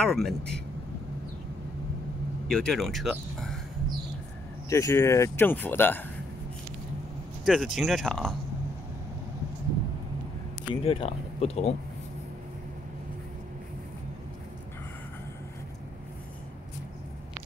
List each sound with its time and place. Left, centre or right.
0.0 s speech: centre
2.4 s speech: centre
4.6 s speech: centre
7.4 s speech: centre
10.7 s speech: left